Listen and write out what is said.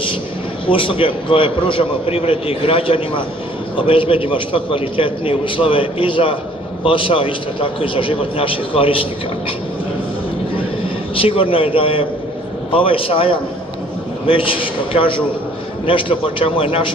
Usluge koje pružamo privredi i građanima obezbedimo što kvalitetnije uslove i za posao, isto tako i za život naših korisnika. Sigurno je da je ovaj sajam već, što kažu, nešto po čemu je naš